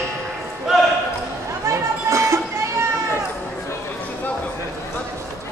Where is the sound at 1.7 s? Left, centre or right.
Right.